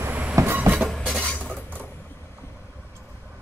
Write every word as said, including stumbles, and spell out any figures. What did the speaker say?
(no speech)